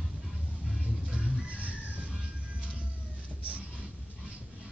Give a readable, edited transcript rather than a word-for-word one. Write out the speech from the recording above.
(no speech)